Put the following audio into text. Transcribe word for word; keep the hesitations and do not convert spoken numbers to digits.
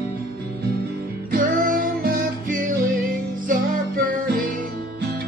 Girl, my feelings are burning.